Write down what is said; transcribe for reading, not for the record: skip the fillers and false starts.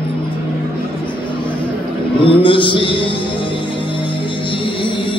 Muziek.